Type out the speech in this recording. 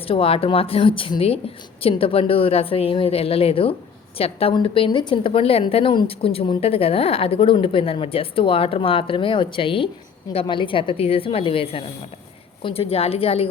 Water మాత్రమే వచ్చింది, చింతపండు రసం ఏమీ వెళ్ళలేదు. చెత్త ఉండిపోయింది. చింతపండులో ఎంతైనా కొంచెం ఉంటుంది కదా, అది కూడా ఉండిపోయింది అనమాట. జస్ట్ వాటర్ మాత్రమే వచ్చాయి. ఇంకా మళ్ళీ చెత్త తీసేసి మళ్ళీ వేసాను అనమాట. కొంచెం జాలి జాలిగా.